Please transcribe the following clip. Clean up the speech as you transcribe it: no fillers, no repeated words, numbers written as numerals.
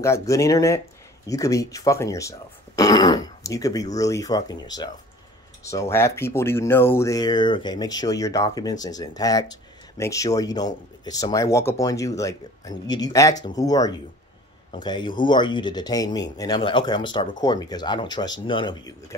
Got good internet, you could be fucking yourself. You could be really fucking yourself. So have people you know there. Okay, make sure your documents is intact. Make sure you don't, if somebody walk up on you, like, and you ask them, who are you? Okay, who are you to detain me? And I'm like, okay, I'm gonna start recording because I don't trust none of you. Okay.